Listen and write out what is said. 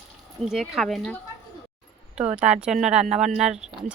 যে খাবে না, তো তার জন্য রান্নাবান্নার।